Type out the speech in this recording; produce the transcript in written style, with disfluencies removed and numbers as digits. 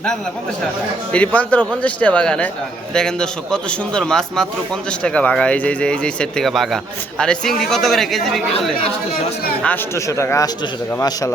এটি মাত্র 50 টাকা বাগান। হ্যাঁ, দেখেন দর্শক কত সুন্দর মাছ, মাত্র 50 টাকা বাগা। এই যে এই যে এই যে সাইড থেকে বাগা। আর এই চিংড়ি কত করে কেজি বিক্রি করলেন? 800 টাকা, 800 টাকা, মাশাআল্লাহ।